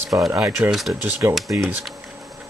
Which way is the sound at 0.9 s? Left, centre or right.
Right.